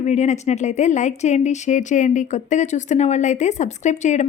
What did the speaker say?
Video నచ్చినట్లయితే like చేయండి, share చేయండి. కొత్తగా చూస్తున్న వాళ్ళైతే సబ్స్క్రైబ్ చేయడం.